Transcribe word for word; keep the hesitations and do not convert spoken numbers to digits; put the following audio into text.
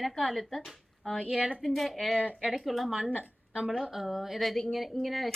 വേനൽക്കാലത്ത് ഏലത്തിന്റെ ഇടയ്ക്കുള്ള മണ്ണ് നമ്മൾ, അതായത് ഇങ്ങനെ ഇങ്ങനെ.